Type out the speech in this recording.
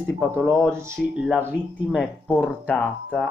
Patologici, la vittima è portata.